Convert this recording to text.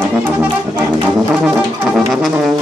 (no speech)